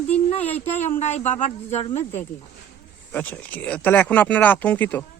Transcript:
দিন না, এইটাই আমরা এই বাবার জন্মে দেখলাম। আচ্ছা, তাহলে এখন আপনারা আতঙ্কিত?